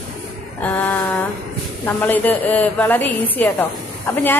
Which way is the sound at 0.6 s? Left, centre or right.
Centre.